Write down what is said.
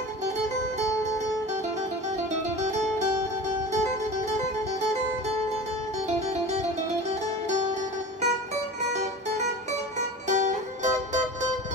(no speech)